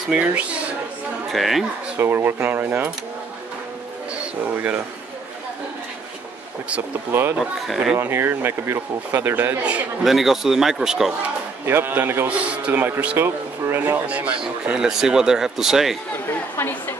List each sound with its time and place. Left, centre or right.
0.1 s speech: centre
1.3 s a man's voice: centre
2.0 s speech: right
4.5 s speech: right
7.1 s speech: right
7.3 s a man's voice: centre
8.0 s speech: right
9.6 s speech: centre
10.0 s a man's voice: centre
11.6 s speech: right
14.0 s speech: centre
16.5 s a woman's voice: left